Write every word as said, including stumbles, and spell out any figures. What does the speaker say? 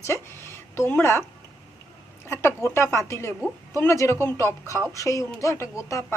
তোমরা একটা গোটা পাতিলেবু, তোমরা যেরকম টক খাও সেই অনুযায়ী একটা গোটা।